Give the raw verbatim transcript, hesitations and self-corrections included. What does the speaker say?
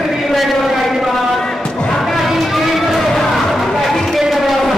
ビームライトが入ってます。赤木慶太郎さん、赤木慶太郎さん。